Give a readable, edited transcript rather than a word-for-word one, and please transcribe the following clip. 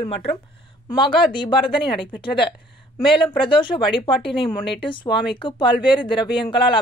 மற்றும் மகா தீபாரதனை நடைபெற்றது. மேலும் பிரதோஷ வழிபாட்டினை முன்னிட்டு சுவாமிக்கு பல்வேறு திரவியங்களால்.